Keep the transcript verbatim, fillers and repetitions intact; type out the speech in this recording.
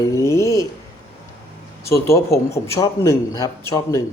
นี้ ส่วนตัวผมผมชอบหนึ่งครับชอบหนึ่ง